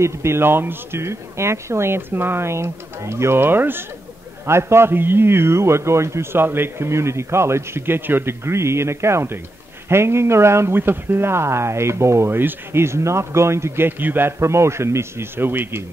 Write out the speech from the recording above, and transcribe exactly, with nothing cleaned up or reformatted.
It belongs to? Actually, it's mine. Yours? I thought you were going to Salt Lake Community College to get your degree in accounting. Hanging around with the fly boys is not going to get you that promotion, Missus Wiggins.